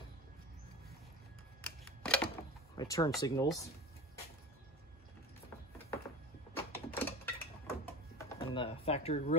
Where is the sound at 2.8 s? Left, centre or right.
Centre.